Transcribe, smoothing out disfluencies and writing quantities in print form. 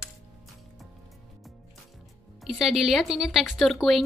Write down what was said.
Bisa dilihat ini tekstur kuenya.